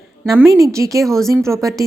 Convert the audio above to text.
நம்ம இன்னைக்கு GK housing property.